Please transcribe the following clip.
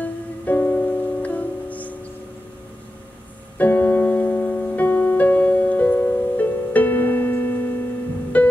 Ghosts.